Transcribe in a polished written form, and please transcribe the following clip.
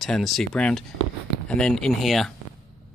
Turn the soup round, and then in here.